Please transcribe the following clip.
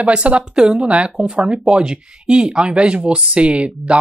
Vai se adaptando, né, conforme pode. E ao invés de você dar